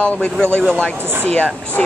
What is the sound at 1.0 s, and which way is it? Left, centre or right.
Speech, right.